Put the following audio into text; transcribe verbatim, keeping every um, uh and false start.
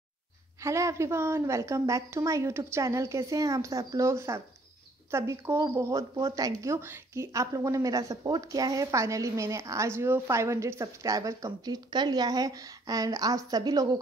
Hello everyone, welcome back to my YouTube channel. कैसे हैं आप सब लोग? सब सभी को बहुत बहुत thank you कि आप लोगों ने मेरा सपोर्ट किया है। फाइनली मैंने आज पाँच सौ सब्सक्राइबर कंप्लीट कर लिया है एंड आप सभी लोगों।